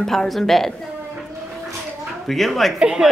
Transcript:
Power's in bed. We get like full.